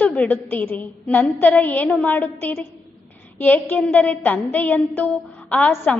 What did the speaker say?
ಬಿಡುತ್ತೀರಿ. ನಂತರ ಏನು ಮಾಡುತ್ತೀರಿ? ಏಕೆಂದರೆ ತಂದೆಯಂತೂ ಆ.